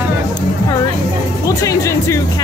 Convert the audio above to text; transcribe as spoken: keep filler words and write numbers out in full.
Hurt. We'll change into.